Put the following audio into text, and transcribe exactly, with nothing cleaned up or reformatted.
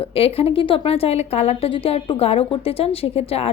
এখানে কিন্তু আপনারা চাইলে কালারটা যদি আর একটু গাঢ় করতে চান, সেক্ষেত্রে আর।